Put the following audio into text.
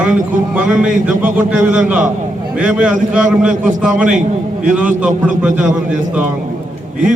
మనల్ని దెబ్బ కొట్టే విధంగా మేమే అధికారంలోకి వస్తామని ఈ రోజు తప్పుడు ప్రచారం చేస్తా ఉంది. ఈ